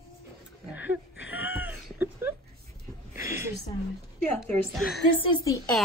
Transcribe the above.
Yeah. Is there sound? Yeah, there's sound. This is the